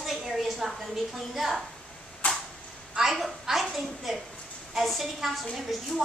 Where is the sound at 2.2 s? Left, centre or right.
Left.